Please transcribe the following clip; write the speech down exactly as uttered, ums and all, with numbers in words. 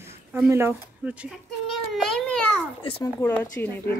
अब मिलाओ रुचि, नहीं मिलाओ। इसमें गुड़ और चीनी भी।